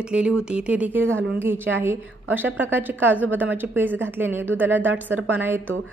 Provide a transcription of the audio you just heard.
घेतलेली होती ते देखील घालून घ्यायचे आहे. अशा प्रकारची काजू बदामाची पेस्ट घातल्याने दुधाला दाटसरपणा येतो.